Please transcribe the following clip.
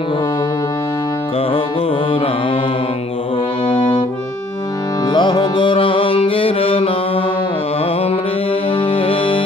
কহ গৌরাঙ্গ, লহ গৌরাঙ্গের নাম রে।